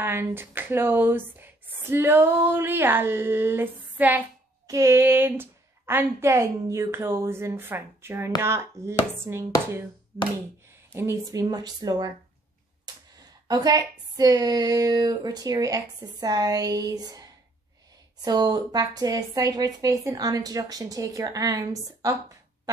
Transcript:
And close slowly a second, and then you close in front. You're not listening to me. It needs to be much slower. Okay, so Retiri exercise. So back to sideways facing. On introduction, take your arms up,